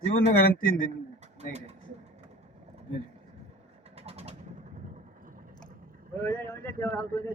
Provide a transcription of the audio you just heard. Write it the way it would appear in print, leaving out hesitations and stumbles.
জীবনে করেন 3 দিন নেই।